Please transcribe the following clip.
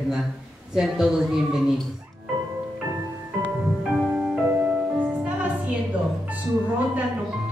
Sean todos bienvenidos. Estaba haciendo su ronda nocturna.